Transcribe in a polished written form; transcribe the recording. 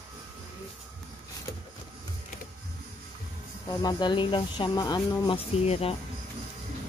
So, madali lang siya maano, masira.